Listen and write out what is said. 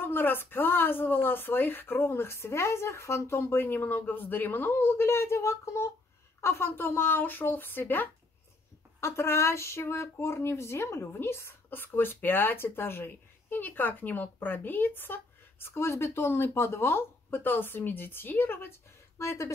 Рассказывала о своих кровных связях, фантом Б немного вздремнул, глядя в окно, а фантом А ушел в себя, отращивая корни в землю вниз сквозь 5 этажей, и никак не мог пробиться сквозь бетонный подвал, пытался медитировать на это.